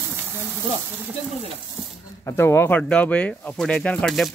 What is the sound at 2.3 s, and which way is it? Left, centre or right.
Speech, left.